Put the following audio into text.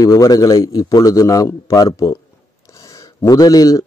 விவரங்களை இப்பொழுது நாம் பார்ப்போம். முதலில்